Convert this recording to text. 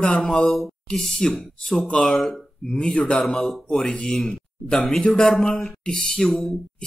Tissue, so-called mesodermal origin. The mesodermal tissue